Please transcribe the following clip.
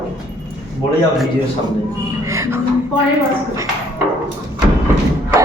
বলে যাও ভিডিওর সামনে। পরের বছর।